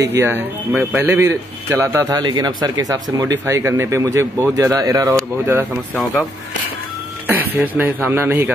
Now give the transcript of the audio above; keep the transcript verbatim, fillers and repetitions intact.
किया है। मैं पहले भी चलाता था, लेकिन अब सर के हिसाब से मॉडिफाई करने पे मुझे बहुत ज़्यादा एरर और बहुत ज़्यादा समस्याओं का फेस नहीं सामना नहीं करना।